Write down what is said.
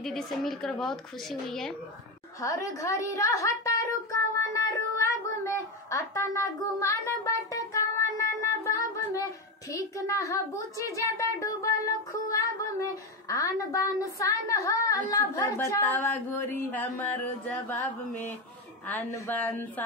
दीदी से मिलकर बहुत खुशी हुई है। हर घड़ी रहता रुकवाना रुआब में, अतना गुमान बाट कवाना नवाब में, ठीक ना ह बुची ज्यादा डूबल खुआब में, आन बान शान ह लभर। बतावा गोरी हमारो जवाब में, आन बान।